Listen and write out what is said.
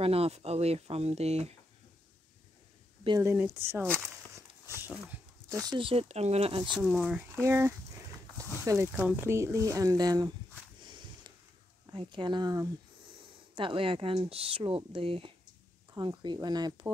Runoff away from the building itself. So this is it. I'm gonna add some more here to fill it completely, and then I can that way I can slope the concrete when I pour.